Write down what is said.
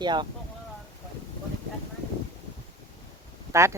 สี่ยว ตัด